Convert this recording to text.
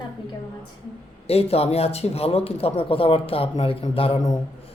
আপনি কেমন আছেন? এই তো আমি আছি ভালো, কিন্তু আপনার কথাবার্তা, আপনার এখানে দাঁড়ানো,